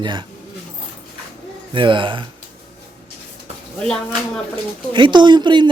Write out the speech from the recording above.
Niya. Di ba? Wala nga mga print ko. Ito yung frame.